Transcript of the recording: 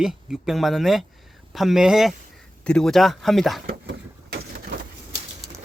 600만원에 판매해 드리고자 합니다.